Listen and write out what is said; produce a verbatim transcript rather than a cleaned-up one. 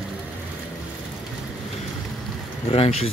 Раньше.